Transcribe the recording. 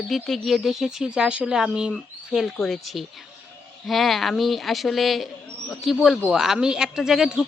দিতে গিয়ে দেখেছি যে আসলে আমি ফেল করেছি। হ্যাঁ, আমি আসলে কি বলবো, আমি একটা জায়গায়।